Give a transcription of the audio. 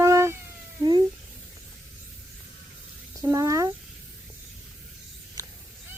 지망아, 응? 지망아?